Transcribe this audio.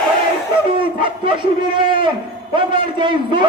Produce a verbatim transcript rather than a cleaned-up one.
ইসলামী ছাত্র শিবিরের ওপর যে।